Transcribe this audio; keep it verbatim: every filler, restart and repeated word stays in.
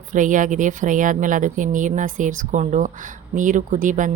Fry ಆಗಿದೆ. Fry ಆದಮೇಲೆ ಅದಕ್ಕೆ ನೀರನ್ನ ಸೇರಿಸ್ಕೊಂಡು ನೀರು ಕುದಿ ಬಂದ.